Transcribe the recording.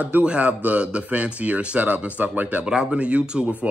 I do have the fancier setup and stuff like that, but I've been a YouTuber for